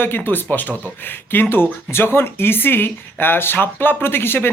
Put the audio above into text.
কিন্তু স্পষ্ট হতো। কিন্তু যখন ইসি শাপলা প্রতীক হিসেবে